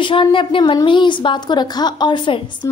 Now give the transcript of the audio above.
सुशांत ने अपने मन में ही इस बात को रखा और फिर।